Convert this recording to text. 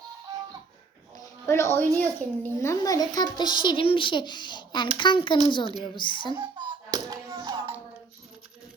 Böyle oynuyor kendiliğinden, böyle tatlı şirin bir şey. Yani kankanız oluyor bu sizin.